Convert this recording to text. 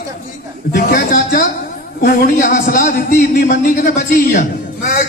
दिक्खेआ चाचा, हून ही अहां सलाह दित्ती, इन्नी मन्नी कन्नै बची गेआ। मैं